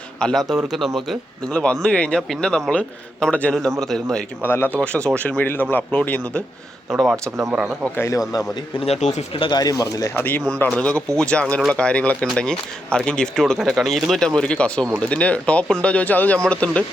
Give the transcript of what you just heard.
അല്ലാത്തവർക്ക് നമുക്ക് നിങ്ങൾ വന്നു കഴിഞ്ഞാൽ പിന്നെ നമ്മൾ നമ്മുടെ ജെന്യൂൻ നമ്പർ തരുന്നതായിരിക്കും. അതല്ലാത്ത പക്ഷം സോഷ്യൽ മീഡിയയിൽ നമ്മൾ അപ്ലോഡ് ചെയ്യുന്നത് നമ്മുടെ വാട്സപ്പ് നമ്പറാണ്. ഓക്കെ, അതിൽ വന്നാൽ മതി. പിന്നെ ഞാൻ 250യുടെ കാര്യം പറഞ്ഞില്ലേ, അത് ഈ മുണ്ടാണ്. നിങ്ങൾക്ക് പൂജ അങ്ങനെയുള്ള കാര്യങ്ങളൊക്കെ ഉണ്ടെങ്കിൽ ആർക്കും ഗിഫ്റ്റ് കൊടുക്കാനൊക്കെ ആണെങ്കിൽ 250 രൂപയ്ക്ക് കസവുമുണ്ട്. ഇതിന് ടോപ്പ് ഉണ്ടോ ചോദിച്ചാൽ അത് നമ്മുടെ അടുത്തുണ്ട്.